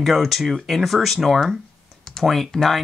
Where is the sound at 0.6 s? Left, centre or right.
Centre.